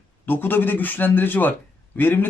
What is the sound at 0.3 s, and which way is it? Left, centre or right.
A man's voice, left.